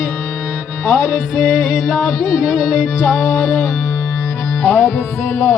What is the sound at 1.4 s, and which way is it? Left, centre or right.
Music, centre.